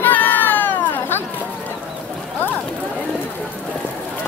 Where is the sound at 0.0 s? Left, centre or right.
Left.